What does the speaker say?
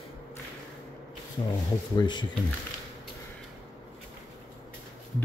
So hopefully she can.